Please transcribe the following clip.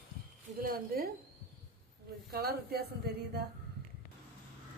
இதில் வந்து உங்களுக்கு கலர் வித்தியாசம் தெரியுதா?